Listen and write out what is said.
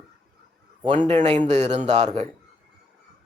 ஒன்றிணைந்து இருந்தார்கள்.